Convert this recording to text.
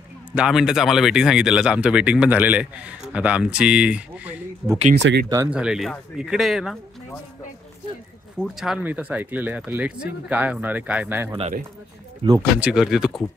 10 मिनिटाचं आम्हाला वेटिंग सांगितलेलं, तर आमचं वेटिंग पण झालेलं आहे. आता आमची बुकिंग सगळी डन झालेली आहे. इकडे आहे ना फूड छान मिळतं असं ऐकलेलं आहे. आता let see काय होणार आहे, काय नाही होणार आहे. लोकांची गर्दी तर खूप.